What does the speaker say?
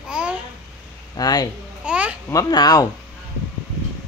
Ai? Mắm nào?